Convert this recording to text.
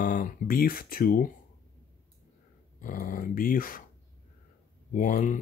Beef 2, beef 1.